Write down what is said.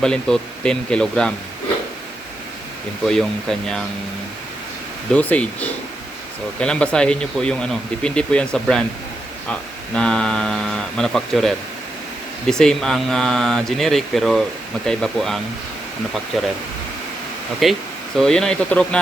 Equivalent to 10 kilogram. Yun po yung kanyang dosage. So, kailan basahin nyo po yung ano, depende po yan sa brand na manufacturer. The same ang generic pero magkaiba po ang manufacturer. Okay? So, yun ang ituturok na.